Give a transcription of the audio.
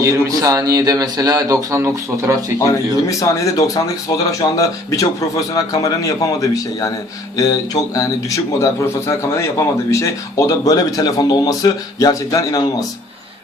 20 saniyede mesela 99 fotoğraf çekebiliyor. Aynen, 20 saniyede 99 fotoğraf şu anda birçok profesyonel kameranın yapamadığı bir şey. Yani çok yani düşük model profesyonel kameranın yapamadığı bir şey. O da böyle bir telefonda olması gerçekten inanılmaz.